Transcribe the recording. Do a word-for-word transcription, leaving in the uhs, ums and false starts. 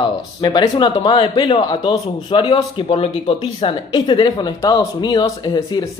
Me parece una tomada de pelo a todos sus usuarios que por lo que cotizan este teléfono en Estados Unidos, es decir,